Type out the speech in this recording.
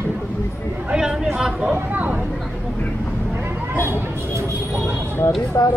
Ay, ano yung aso? Marita.